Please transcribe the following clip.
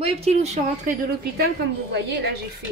Oui, petits loups, je suis rentrée de l'hôpital, comme vous voyez, là j'ai fait.